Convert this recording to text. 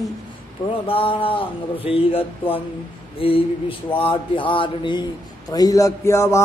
प्रणतानां प्रसीदत्वं देवी विश्वार्तिहारिणी त्रैलोक्य।